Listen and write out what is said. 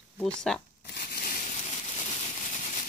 Busa.